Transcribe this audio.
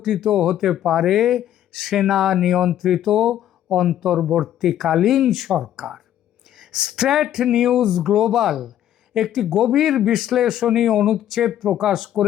গঠিত হতে পারে সেনা নিয়ন্ত্রিত অন্তর্বর্তীকালীন সরকার। Strat news global একটি গভীর বিশ্লেষণী অনুচ্ছেদ প্রকাশ।